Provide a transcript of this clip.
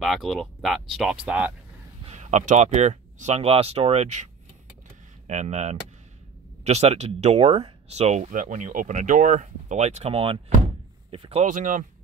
Back a little, that stops that. Up top here, sunglass storage, and then just set it to door so that when you open a door, the lights come on. If you're closing them,